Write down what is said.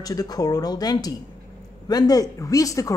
To the coronal dentine. When they reach the